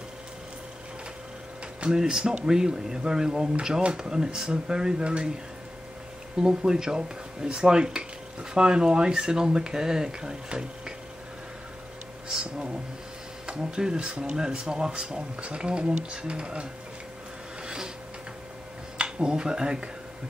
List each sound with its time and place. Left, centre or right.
1.9 s speech: centre
6.3 s speech: centre
12.3 s speech: centre
17.6 s printer: centre
18.9 s speech: right